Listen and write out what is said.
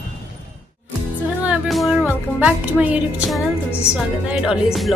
So hello everyone, welcome back to my YouTube channel. तुमचं स्वागत आहे डॉलीज.